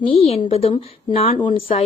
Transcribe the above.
நீ என்பதும் நான் உன்.